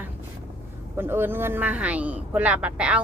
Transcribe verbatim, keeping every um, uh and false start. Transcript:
เพิ่นโอนเงินมาให้พอลล่าบัดไปเอา